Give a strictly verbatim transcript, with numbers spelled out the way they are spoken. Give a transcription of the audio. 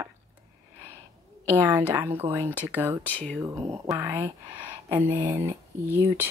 And I'm going to go to Y and then YouTube.